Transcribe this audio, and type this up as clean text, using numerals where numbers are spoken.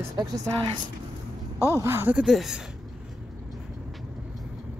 Exercise. Oh, wow, look at this.